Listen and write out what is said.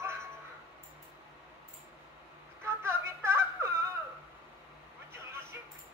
再びタフ。宇宙の神秘。